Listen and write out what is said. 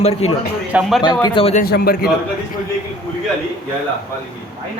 100 kilo. 100च्या. पालखीचं वजन 100 kilo. Dwarkadhish मधली एक मुलगी आली घ्यायला पालखी.